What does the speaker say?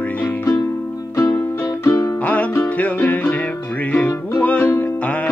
I'm telling everyone I